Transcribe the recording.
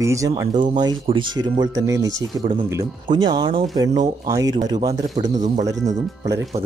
ബീജം അണ്ഡവുമായി കൂടിച്ചേരുമ്പോൾ തന്നെ നിശ്ചയിക്കപ്പെടുമെങ്കിലും കുഞ്ഞ് ആണോ പെണ്ണോ ആയി രൂപാന്തരപ്പെടുന്നതും വളരുന്നതും വളരെ പതുക്കെ.